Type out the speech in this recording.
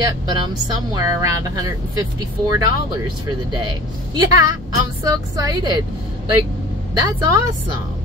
Yet, but I'm somewhere around $154 for the day. Yeah, I'm so excited. Like, that's awesome.